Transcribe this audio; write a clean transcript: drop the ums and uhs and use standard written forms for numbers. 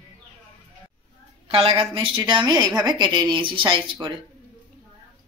কালাকাঁদ মিষ্টিটা আমি এইভাবে কেটে নিয়েছি সাইজ করে।